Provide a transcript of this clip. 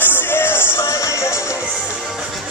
Все свои.